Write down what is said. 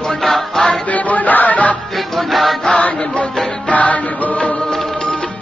না, আর দেব না, রক্তে না ধান মোদের প্রাণ হো।